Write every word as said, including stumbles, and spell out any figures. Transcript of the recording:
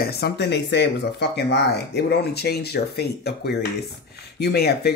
Something they said was a fucking lie. It would only change their fate, Aquarius. You may have figured.